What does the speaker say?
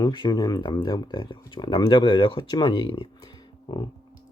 비율은 남자보다 여자가 컸지만, 남자보다 여자가 컸지만 이 얘기네.